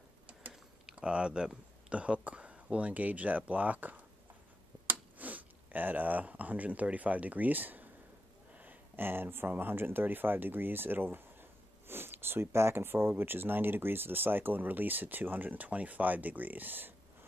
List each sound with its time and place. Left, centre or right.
0.3 s a sound: right
0.9 s speech: centre; by 7.9 s right
8.9 s speech: right